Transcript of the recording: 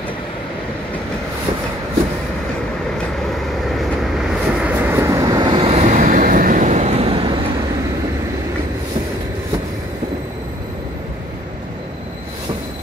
(no speech)